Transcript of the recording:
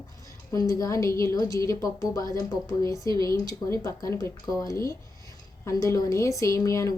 ముందుగా నెయ్యిలో జీడిపప్పు, బాదం పప్పు వేసి వేయించుకొని పక్కన పెట్టుకోవాలి. అందులోనే సేమియాను.